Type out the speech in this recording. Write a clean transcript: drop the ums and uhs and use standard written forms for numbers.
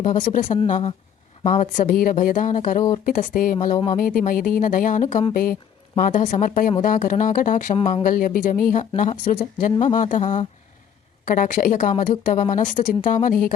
భవ సుప్రసన్న. మావత్సభీరభయదాన కరోర్పితస్తే మలో మమేతి మయి దీనదయానుకంపే. మాతః సమర్పయ ముదా కరుణాకటాక్షం మాంగళ్యబీజమీహ నః సృజ జన్మ మాతః. కటాక్ష ఇహ కామధుక్తవ మనస్తు చింతామణిః.